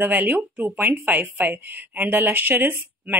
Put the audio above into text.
The value 2.55 and the luster is